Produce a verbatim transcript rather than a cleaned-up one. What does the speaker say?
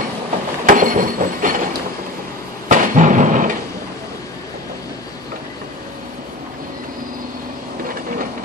(no speech)